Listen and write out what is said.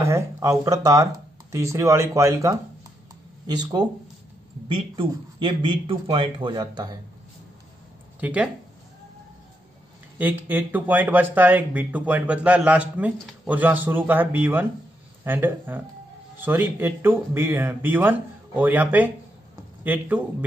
है आउटर तार तीसरी वाली कॉइल का, इसको B2, ये B2 point हो जाता है, ठीक है। एक A2 point बचता है, एक B2 point बचता है लास्ट में, और जहां शुरू का है B1 and sorry A2 B1 और यहाँ पे A2।